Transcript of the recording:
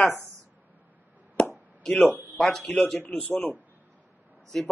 Kilo, 5 kilo જેટલું સોનું.